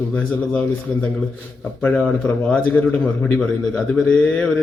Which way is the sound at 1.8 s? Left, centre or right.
Left.